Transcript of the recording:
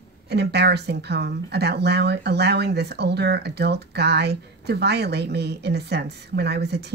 An embarrassing poem about allowing this older adult guy to violate me, in a sense, when I was a